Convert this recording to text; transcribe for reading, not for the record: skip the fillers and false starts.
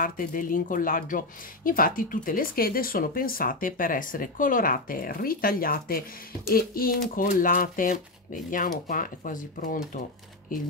Dell'incollaggio. Infatti tutte le schede sono pensate per essere colorate, ritagliate e incollate. Vediamo qua, è quasi pronto il